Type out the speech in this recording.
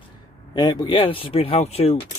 But yeah, this has been how to